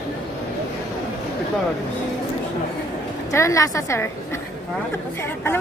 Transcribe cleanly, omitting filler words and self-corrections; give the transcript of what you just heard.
Sir, ang lasa, sir? Ha? Ano?